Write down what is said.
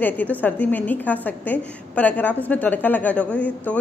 रहती है तो सर्दी में नहीं खा सकते, पर अगर आप इसमें तड़का लगा दोगे तो।